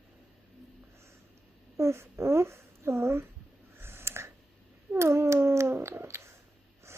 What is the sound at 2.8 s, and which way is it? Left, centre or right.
Speech, right.